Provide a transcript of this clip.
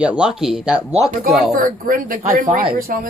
Get lucky. That luck, We're going for the Grim Reaper's helmet.